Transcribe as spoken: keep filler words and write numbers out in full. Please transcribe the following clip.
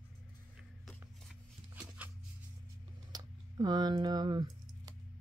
On um,